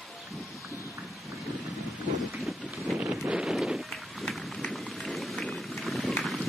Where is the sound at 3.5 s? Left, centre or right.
Centre.